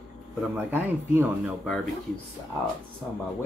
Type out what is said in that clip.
But I'm like, I ain't feeling no barbecue sauce on my way.